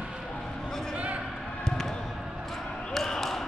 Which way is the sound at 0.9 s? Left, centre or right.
Right.